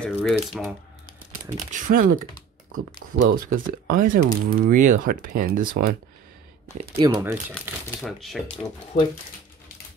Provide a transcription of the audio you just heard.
They're really small. I'm trying to look close because the eyes are really hard to paint this one. Give me a moment, let me check. I just want to check real quick.